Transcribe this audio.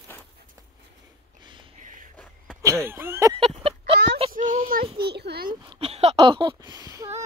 Hey. I'll show my feet, hun. Uh-oh.